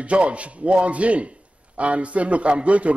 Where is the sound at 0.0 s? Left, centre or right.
Right.